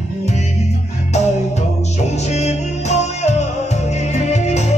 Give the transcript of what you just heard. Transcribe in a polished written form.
爱到伤心无。